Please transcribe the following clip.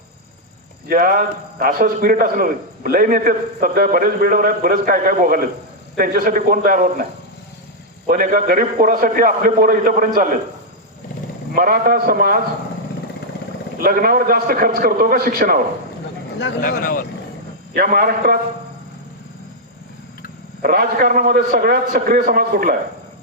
या असं स्पिरिट असणार लय नेते सध्या बरेच बेडवर आहेत, बरेच काय काय बोगालेत, त्यांच्यासाठी कोण तयार होत नाही. पण एका गरीब पोरासाठी आपले पोरं इथंपर्यंत चाललेत. मराठा समाज लग्नावर जास्त खर्च करतो का शिक्षणावर? लग्नावर. या महाराष्ट्रात राजकारणामध्ये सगळ्यात सक्रिय समाज कुठला आहे?